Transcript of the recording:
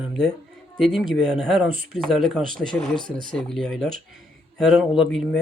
Dediğim gibi yani her an sürprizlerle karşılaşabilirsiniz sevgili yaylar. Her an olabilme.